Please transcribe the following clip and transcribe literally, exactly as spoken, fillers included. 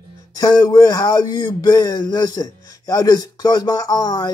Tell me where have you been? Listen, I just close my eyes.